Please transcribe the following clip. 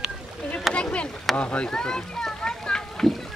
দেখবেন? হ্যাঁ হ্যাঁ, এই।